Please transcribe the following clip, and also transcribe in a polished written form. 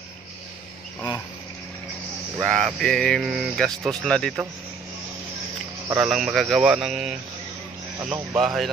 Oh. Grabe yung gastos na dito para lang makagawa ng ano, bahay.